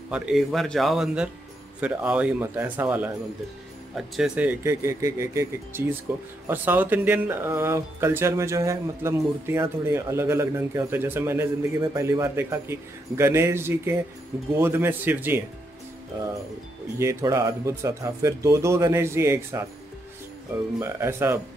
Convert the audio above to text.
और एक बार जाओ अंदर फिर आओ ही मत, ऐसा वाला है मंदिर। अच्छे से एक एक एक एक एक एक एक चीज़ को। और south Indian culture में जो है मतलब मूर्तियाँ थोड़ी अलग अलग ढंग के होते हैं। जैसे मैंने ज़िंदगी में पहली बार देखा कि गणेश जी के गोद में शिव जी हैं, ये थोड़ा अद्भुत सा था। फिर दो दो गणेश जी एक साथ, ऐसा।